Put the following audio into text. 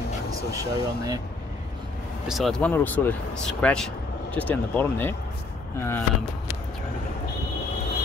I can sort of show you on there. Besides one little sort of scratch just down the bottom there.